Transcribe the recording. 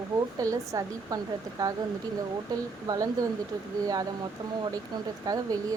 ஹோட்டலில் சதி பண்ணுறதுக்காக வந்துட்டு இந்த ஹோட்டல் வளர்ந்து வந்துட்டு இருக்குது, அதை மொத்தமாக உடைக்கணுன்றதுக்காக வெளியே.